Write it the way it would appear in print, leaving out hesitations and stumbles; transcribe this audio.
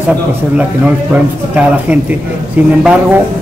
Pues es la que no les podemos quitar a la gente. Sin embargo,